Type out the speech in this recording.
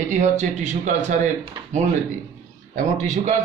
এটি হচ্ছে টিস্যু কালচারের মূলনীতি। এবং টিস্যু কালচার।